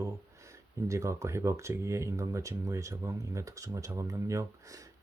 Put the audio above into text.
인지과학과 해부학적 이해, 인간과 직무의 적응, 인간 특성과 작업 능력,